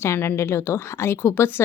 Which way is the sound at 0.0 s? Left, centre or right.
Left.